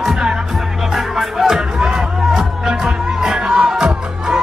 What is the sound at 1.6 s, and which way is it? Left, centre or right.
Music, centre.